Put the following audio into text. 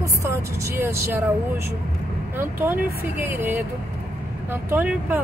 Custódio Dias de Araújo, Antônio Figueiredo, Antônio.